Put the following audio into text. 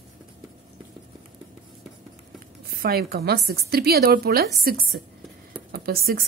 5, 6. திருப்பி அதோட போல 6. அப்போ 6.